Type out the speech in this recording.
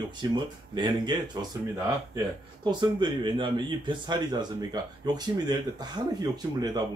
욕심을 내는 게 좋습니다. 예, 토성들이 왜냐하면 이 뱃살이지 않습니까? 욕심이 낼 때 다 하나씩 욕심을 내다 보면.